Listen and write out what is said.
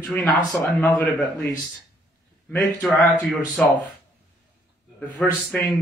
Between Asr and Maghrib at least. Make dua to yourself. The first thing